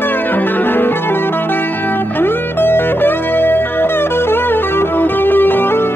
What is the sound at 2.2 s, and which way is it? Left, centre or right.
Music, left.